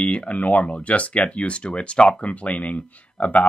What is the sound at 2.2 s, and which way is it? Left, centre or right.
Speech, left.